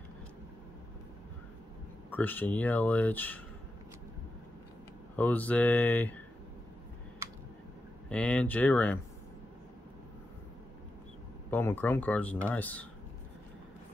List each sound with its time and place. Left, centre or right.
2.0 s speech: centre
5.1 s speech: centre
7.2 s a sound: centre
8.1 s speech: centre
11.5 s speech: centre